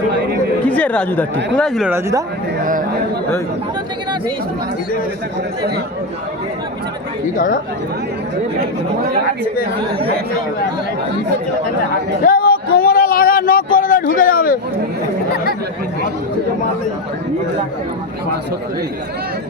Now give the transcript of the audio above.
কিসের রাজুদা? ঠিক কোথায় ছিল রাজুদা? কি কাকা? ও কোমরে লাগা নক করে দে, ঢুকে যাবে।